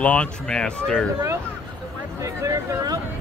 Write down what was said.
Launchmaster. Stay clear of the rope.